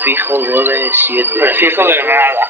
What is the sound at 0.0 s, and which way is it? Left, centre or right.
Speech, right.